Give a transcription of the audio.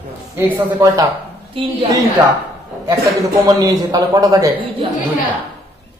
X আছে কয়টা? তিনটা। একটা কিন্তু কমন নিয়েছে, তাহলে কটা থাকে? দুইটা।